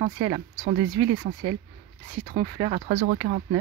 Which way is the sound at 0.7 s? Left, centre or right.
Right.